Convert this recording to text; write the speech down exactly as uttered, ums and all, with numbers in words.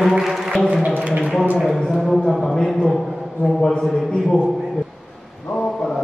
En Baja California realizando un campamento rumbo al selectivo. No, para.